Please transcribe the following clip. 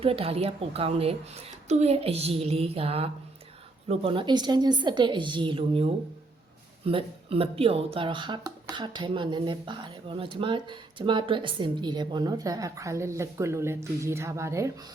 အတွက်ဒါလေးကပိုကောင်းတယ်သူ့ရဲ့အရည်လေးကလို့ပေါ့နော် extension ဆက်တဲ့အရည်လိုမျိုးမပျော့သွားတော့ hard hard ထိုင်းမှာနည်းနည်းပါတယ်ပေါ့နော်ကျမအတွက်အဆင်ပြေတယ်ပေါ့နော်ဒါ acrylic liquid လို့လည်းသူရေးထားပါတယ်။